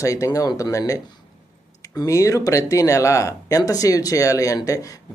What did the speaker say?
సహితంగా ఉంటుందండి. మీరు ప్రతి నెల ఎంత సేవ్ చేయాలి అంటే